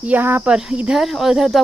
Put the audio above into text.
यहाँ पर इधर और इधर तो।